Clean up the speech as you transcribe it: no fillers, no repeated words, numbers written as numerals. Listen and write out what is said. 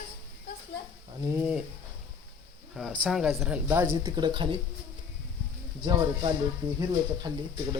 आणि हा सांगायचं राहिलं, दाजी तिकडं खाली ज्वारी काढली, ती हिरव्याच्या खाली तिकडं.